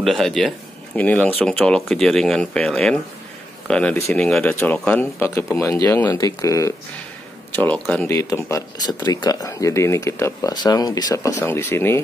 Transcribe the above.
Udah aja, ini langsung colok ke jaringan PLN. Karena di sini nggak ada colokan, pakai pemanjang nanti ke colokan di tempat setrika. Jadi ini kita pasang, bisa pasang di sini.